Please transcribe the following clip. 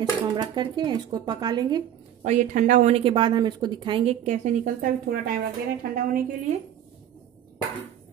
इसको हम रख करके इसको पका लेंगे और ये ठंडा होने के बाद हम इसको दिखाएंगे कैसे निकलता है। अभी थोड़ा टाइम रख दे रहे हैं ठंडा होने के लिए।